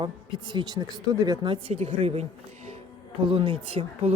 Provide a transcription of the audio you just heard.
Підсвічник 119 гривень. Полуниці.